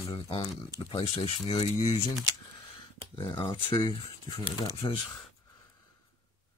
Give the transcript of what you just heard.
On the PlayStation you're using, there are two different adapters.